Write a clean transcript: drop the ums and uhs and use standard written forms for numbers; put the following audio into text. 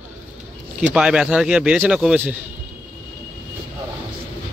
কি পায়ে ব্যথা কি আর বেড়েছে না কমেছে?